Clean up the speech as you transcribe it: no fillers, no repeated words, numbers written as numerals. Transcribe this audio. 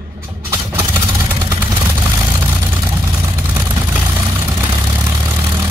(no speech)